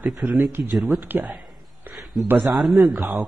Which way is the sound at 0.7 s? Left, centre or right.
Centre.